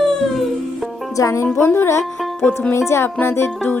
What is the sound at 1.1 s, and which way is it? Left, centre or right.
Speech, left.